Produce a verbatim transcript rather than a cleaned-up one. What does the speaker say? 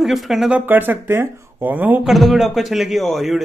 Gift करना तो आप कर सकते हैं। और मैं होप करता हूँ वीडियो आपको अच्छी लगी और ये।